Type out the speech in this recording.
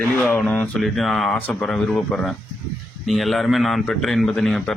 தெளிவாகணும்னு சொல்லிட்டு நான் ஆசைப்பட்றேன், விருப்பப்படுறேன். நீங்கள் எல்லாருமே நான் பெற்ற இன்பத்தை நீங்கள் பெற.